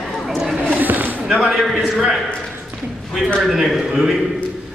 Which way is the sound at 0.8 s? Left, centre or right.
Right.